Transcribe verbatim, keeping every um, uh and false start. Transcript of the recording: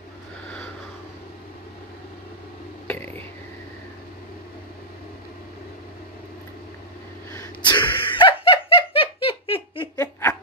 Okay.